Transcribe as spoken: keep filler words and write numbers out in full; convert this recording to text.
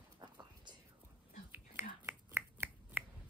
I'm going to. No, you're not.